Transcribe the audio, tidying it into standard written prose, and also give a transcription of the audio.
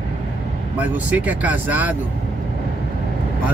Mas você que é casado, para